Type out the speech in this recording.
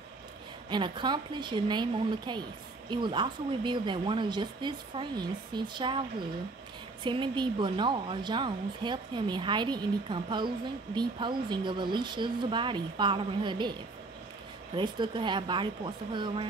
An accomplice is named on the case. It was also revealed that one of Justice's friends since childhood, Timothy Bernard Jones, helped him in hiding and deposing of Alesha's body following her death. So they still could have body parts of her around.